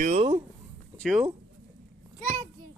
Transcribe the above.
Chew, chew.